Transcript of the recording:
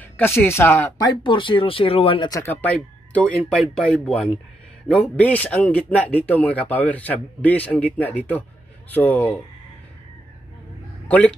Kasi sa 54001 at saka 52 in 551, no, base ang gitna dito mga kapower, sa base ang gitna dito. So